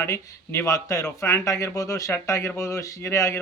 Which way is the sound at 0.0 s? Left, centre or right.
Left.